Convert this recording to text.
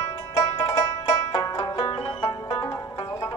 (no speech)